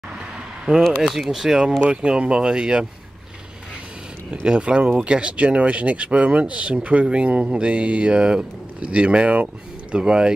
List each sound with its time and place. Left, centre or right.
0.7 s speech: right
1.0 s speech: centre
1.4 s speech: centre
4.5 s speech: right